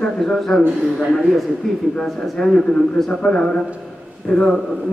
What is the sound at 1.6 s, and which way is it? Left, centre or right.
A man's voice, centre.